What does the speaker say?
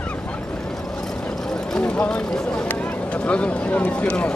Birazdan.